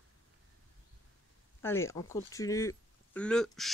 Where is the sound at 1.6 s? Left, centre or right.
Centre.